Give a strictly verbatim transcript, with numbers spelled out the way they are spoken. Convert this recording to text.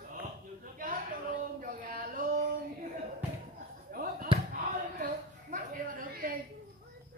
Chết luôn, giò gà luôn. Được, được, được, mắt vậy là được cái gì?